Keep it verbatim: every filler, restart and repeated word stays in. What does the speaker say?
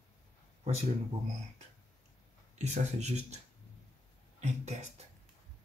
Voici le nouveau monde. Et ça, c'est juste un test.